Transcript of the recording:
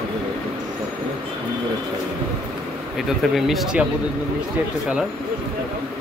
এটা থাকবে মিষ্টি আপুদের জন্য মিষ্টি একটা কালার।